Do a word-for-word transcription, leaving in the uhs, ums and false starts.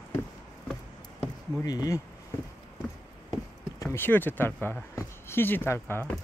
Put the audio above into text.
물이 좀 휘어졌다 할까, 희졌다 할까.